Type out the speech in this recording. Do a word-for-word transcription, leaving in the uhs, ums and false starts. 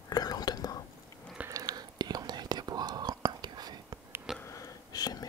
Le lendemain et on a été boire un café chez mes.